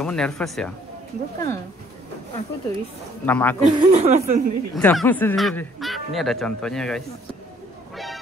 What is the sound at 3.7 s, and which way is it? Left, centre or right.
Speech, right.